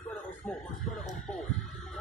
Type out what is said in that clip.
Spread it on smoke, man, spread it on both.